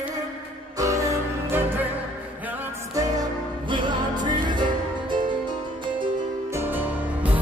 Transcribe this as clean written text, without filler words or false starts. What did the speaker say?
I am dirty and I'm scared without you.